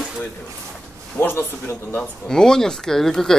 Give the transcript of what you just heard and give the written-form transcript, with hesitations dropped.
Можно суперинтендантскую. Ну, Онежская или какая?